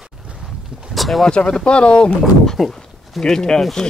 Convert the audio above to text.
Hey, watch out for the puddle. Good catch.